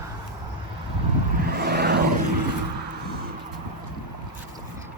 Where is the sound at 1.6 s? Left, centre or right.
Right.